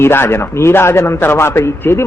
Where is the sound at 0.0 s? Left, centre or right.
Left.